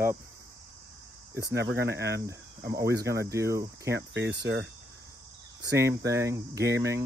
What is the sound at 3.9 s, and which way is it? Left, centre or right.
Cricket, right.